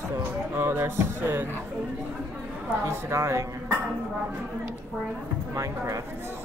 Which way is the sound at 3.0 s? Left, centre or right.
Right.